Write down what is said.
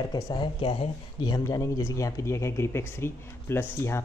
कैसा है क्या है ये हम जानेंगे। जैसे कि यहाँ पे दिया गया है ग्रिपेक्स 3 प्लस यहाँ।